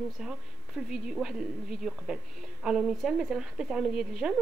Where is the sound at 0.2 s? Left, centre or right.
Centre.